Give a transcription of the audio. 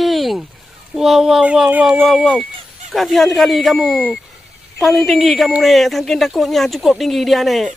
Wow, wow, wow. Kasihan sekali kamu. Paling tinggi kamu naik, saking takutnya cukup tinggi dia naik.